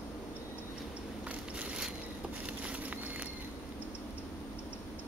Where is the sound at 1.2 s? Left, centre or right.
Centre.